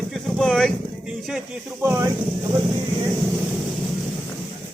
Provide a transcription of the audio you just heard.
25 रुपये, 330 रुपये, 33.